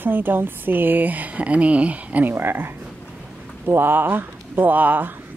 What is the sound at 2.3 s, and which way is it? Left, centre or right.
Speech, right.